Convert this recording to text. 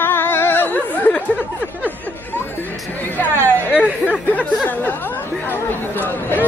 You guys. Hello. How are you doing?